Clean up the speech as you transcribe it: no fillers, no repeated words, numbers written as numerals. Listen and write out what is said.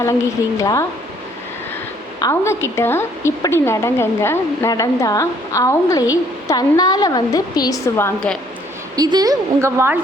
கலங்குகிறீங்களா? அவங்கக்கிட்ட இப்படி நடங்கங்க. நடந்தால் அவங்களே தன்னால் வந்து பேசுவாங்க. இது உங்கள் வாழ்க்கை.